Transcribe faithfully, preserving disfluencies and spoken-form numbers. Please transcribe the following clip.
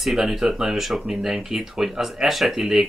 Szíven ütött nagyon sok mindenkit, hogy az eseti.